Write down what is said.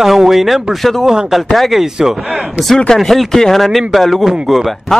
Hanweynaan bulshadu u hanqaltaagayso, mas-uulkan xilkii hananin baa lagu hungooba.